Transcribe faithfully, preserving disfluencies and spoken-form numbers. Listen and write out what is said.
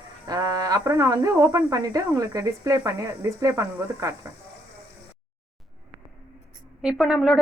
அப்புறம் நான் வந்து ஓப்பன் பண்ணிவிட்டு உங்களுக்கு டிஸ்பிளே பண்ணி டிஸ்பிளே பண்ணும்போது காட்டுறேன். இப்போ நம்மளோட.